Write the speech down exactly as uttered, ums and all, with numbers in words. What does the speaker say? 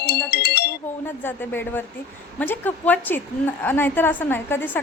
तीनदा तिची सू होऊनच जाते बेडवरती, म्हणजे क- क्वचित, न- नाहीतर असं नाही कधी.